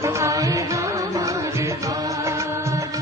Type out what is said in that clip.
आए हमारे द्वार।